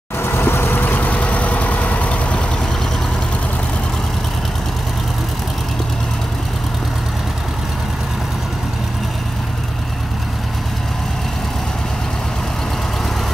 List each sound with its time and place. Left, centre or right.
0.2 s vehicle: left